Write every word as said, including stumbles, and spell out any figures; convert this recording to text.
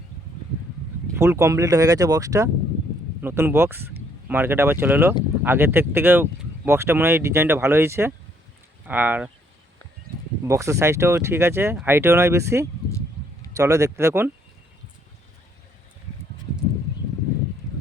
Full complete হয়ে গেছে বক্সটা, নতুন বক্স মার্কেটে আবার চলে এলো। আগের থেকে থেকে বক্সটা মনে হয় ডিজাইনটা ভালো হয়েছে, আর বক্সের সাইজটাও ঠিক আছে, হাইটেও নয় বেশি। চলো দেখতে থাকুন।